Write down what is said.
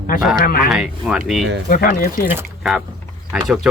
หาโชคหาหมาน ฝากมาให้งวดนี้ อวยพร FC เลย ครับ ให้โชค